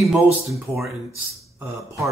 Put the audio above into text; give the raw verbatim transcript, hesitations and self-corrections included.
Most important uh, part.